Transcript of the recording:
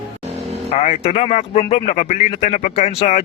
Ah, ito na mga kabrum-brum, nakabili na tayo ng pagkain sa